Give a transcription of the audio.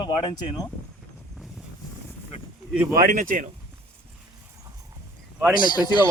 వాడని చేను, ఇది వాడిన చేను, వాడిన ప్రతిగా.